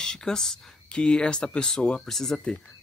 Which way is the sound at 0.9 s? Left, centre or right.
Centre.